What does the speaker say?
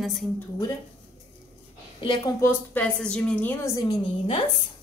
Na cintura. Ele é composto por peças de meninos e meninas.